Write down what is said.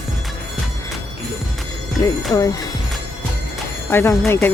Oh, I don't think I